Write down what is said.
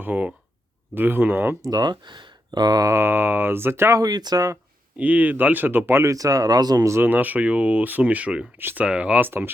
Двигуна, да, затягується і далі допалюється разом з нашою сумішою. Чи це газ там, чи